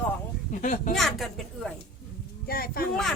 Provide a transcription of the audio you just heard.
องญาติกันเป็นเอื้อย ยายฟัง มึงมา